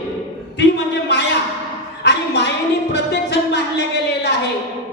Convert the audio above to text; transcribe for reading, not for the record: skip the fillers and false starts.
ती म्हणजे माया. आणि मायेने प्रत्येक जण बांधल्या गेलेला आहे.